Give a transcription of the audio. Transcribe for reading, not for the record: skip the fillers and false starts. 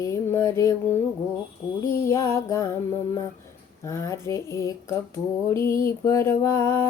મરેવું ગોકુળિયા ગામમાં. હારે એક ભોળી ભરવા.